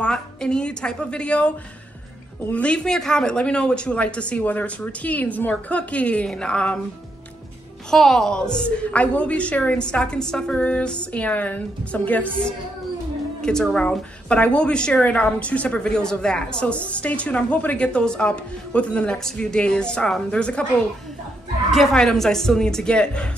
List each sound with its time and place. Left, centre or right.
0.0 s a woman's voice: centre
2.5 s a woman's voice: centre
7.9 s a woman's voice: centre
13.4 s a woman's voice: centre